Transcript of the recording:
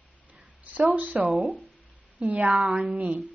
So so يعني.